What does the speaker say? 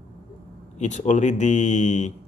It's already